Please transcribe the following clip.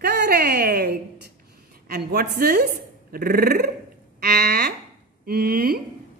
Correct. And what's this? R, A, N,